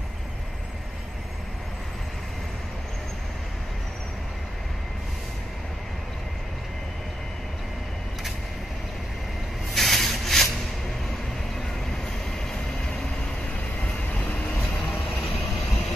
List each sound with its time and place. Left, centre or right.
9.8 s a sound: centre
14.1 s vehicle: left
14.8 s vehicle: centre